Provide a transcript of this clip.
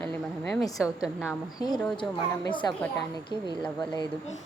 మనమే మిస్ అవుతున్నాము. ఈరోజు మనం మిస్ అవ్వటానికి వీలవ్వలేదు.